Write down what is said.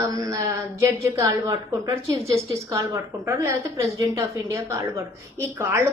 Judge కాళ్ళు పట్టుకుంటారు, chief justice కాళ్ళు పట్టుకుంటారు, లేకపోతే ప్రెసిడెంట్ ఆఫ్ ఇండియా కాళ్ళు పట్టు. ఈ కాళ్ళు.